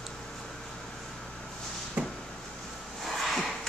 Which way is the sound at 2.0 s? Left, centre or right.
Right.